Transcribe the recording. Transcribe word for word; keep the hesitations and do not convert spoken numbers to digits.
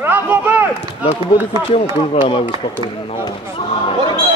Dar cu Bodicu ce, mă? Că nu l-am mai văzut pe acolo. Nu.